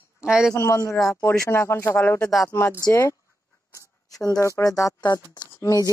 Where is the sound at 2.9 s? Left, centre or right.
Left.